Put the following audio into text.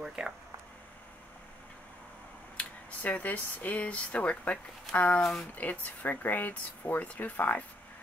Workout. So this is the workbook. It's for grades 4 through 5.